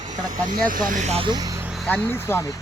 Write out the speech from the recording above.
ఇక్కడ కన్యాస్వామి కాదు, కన్నీస్వామి.